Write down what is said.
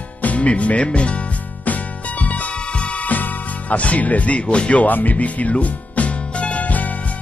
Mi meme. Así le digo yo a mi Vicky Lu.